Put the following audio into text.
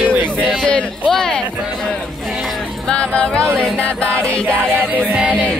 What? Mama rolling that body, got every man in